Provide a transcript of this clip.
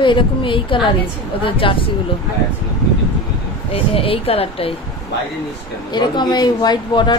এরকম এই কালারই ওদের জার্সিগুলো, এই কালারটাই এরকম, এই হোয়াইট বর্ডার।